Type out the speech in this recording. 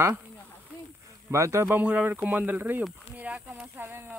¿Ah? Va, entonces vamos a ir a ver cómo anda el río. Mira cómo salen.